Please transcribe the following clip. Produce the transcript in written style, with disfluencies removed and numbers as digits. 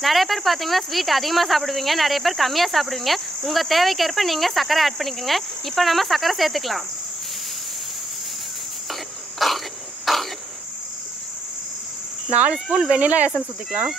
நிறைய பேர் பார்த்தீங்கன்னா ஸ்வீட் அதிகமாக சாப்பிடுவீங்க, நிறைய பேர் கம்மியாக சாப்பிடுவீங்க. உங்கள் தேவைக்கேற்ப நீங்கள் சர்க்கரை ஆட் பண்ணிக்கோங்க. இப்போ நம்ம சர்க்கரை சேர்த்துக்கலாம். 4 spoon vanilla essence ஊற்றிக்கலாம்.